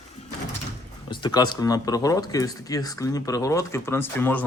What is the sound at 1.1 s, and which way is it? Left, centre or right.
A man's voice, centre.